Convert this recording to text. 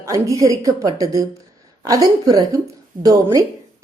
அங்கீகரிக்கப்பட்டது. அதன் பிறகு டோமினிக்